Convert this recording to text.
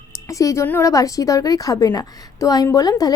সেই জন্য ওরা বাসি তরকারি খাবে না। তো আমি বললাম তাহলে।